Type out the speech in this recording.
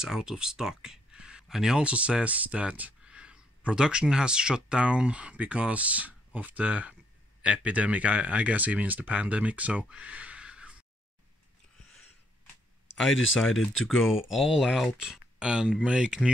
Out of stock. And he also says that production has shut down because of the epidemic. I guess he means the pandemic. So I decided to go all out and make new.